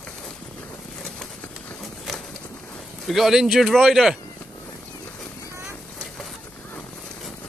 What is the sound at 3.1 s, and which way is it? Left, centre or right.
Speech, centre.